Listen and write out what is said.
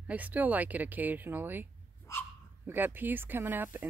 I still like it occasionally. We've got peas coming up, and